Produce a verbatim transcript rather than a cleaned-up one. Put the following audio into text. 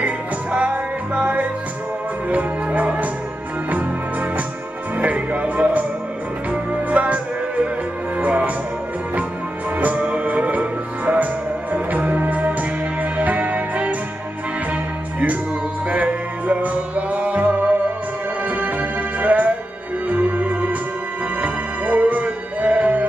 Each time I saw the town, take a love letter from the sand. You made a vow that you would.